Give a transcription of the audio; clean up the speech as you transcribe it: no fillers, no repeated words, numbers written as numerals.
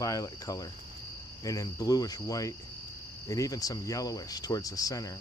Violet color, and then bluish white, and even some yellowish towards the center.